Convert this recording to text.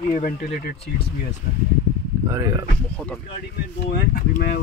ये ventilated seats भी है इसमें। अरे यार बहुत गाड़ी में दो हैं, अभी मैं।